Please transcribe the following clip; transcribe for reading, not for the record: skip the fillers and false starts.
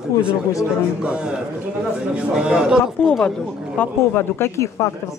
Какую другую сторону? По поводу каких фактов?